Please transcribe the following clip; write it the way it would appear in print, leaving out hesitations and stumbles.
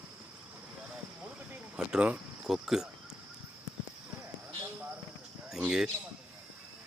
மற்றும் கொக்கு இங்கே.